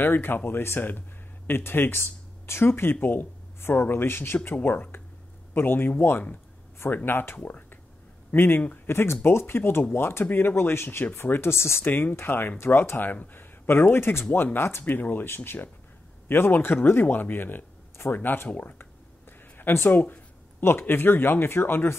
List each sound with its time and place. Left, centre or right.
0.0 s speech: left
11.8 s speech: left
19.5 s speech: left